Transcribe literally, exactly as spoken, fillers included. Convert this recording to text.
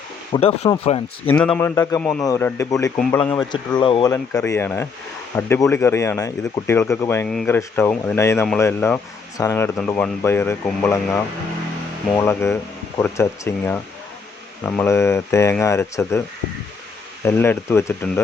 Good afternoon friends, ഇന്ന് നമ്മൾ ഉണ്ടാക്കാൻ പോകുന്നത് ഒരു അടിപൊളി കുമ്പളങ്ങ വെച്ചിട്ടുള്ള ഓലൻ കറിയാണ്. അടിപൊളി കറിയാണ് ഇത്, കുട്ടികൾക്കൊക്കെ ഭയങ്കര ഇഷ്ടമാവും. അതിനായി നമ്മൾ എല്ലാ സാധനങ്ങളും എടുത്തിട്ടുണ്ട്. വൺപയർ, കുമ്പളങ്ങ, മുളക്, കുറച്ച് അച്ചിങ്ങ, നമ്മൾ തേങ്ങ അരച്ചത് എല്ലാം എടുത്തു വെച്ചിട്ടുണ്ട്.